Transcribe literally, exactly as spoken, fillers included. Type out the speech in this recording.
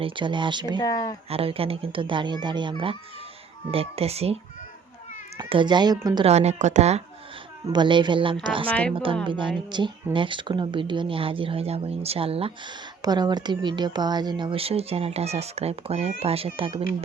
চলে আসবে। আর ওইখানে কিন্তু দাঁড়িয়ে দাঁড়িয়ে আমরা দেখতেছি। তো যাই হোক বন্ধুরা, অনেক কথা বলেই ফেললাম। তো আজকের মতন বিদায় নিচ্ছি। নেক্সট কোনো ভিডিও নিয়ে হাজির হয়ে যাব ইনশাআল্লাহ। পরবর্তী ভিডিও পাওয়ার জন্য অবশ্যই চ্যানেলটা সাবস্ক্রাইব করে পাশে থাকবেন।